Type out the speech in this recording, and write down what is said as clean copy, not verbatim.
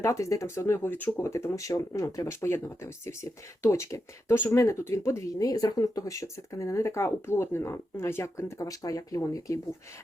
Де там все одно його відшукувати, тому що, ну, треба ж поєднувати ось ці всі точки. Тож в мене тут він подвійний, за рахунок того, що ця тканина не така уплотнена, як не така важка, як льон, який був.